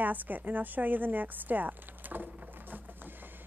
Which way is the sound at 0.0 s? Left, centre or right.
Right.